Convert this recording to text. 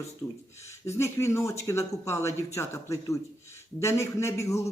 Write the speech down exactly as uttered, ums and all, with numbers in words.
Ростуть. З них віночки на Купала дівчата плетуть, для них в небі голубі.